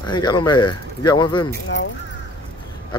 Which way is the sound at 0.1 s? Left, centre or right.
Centre.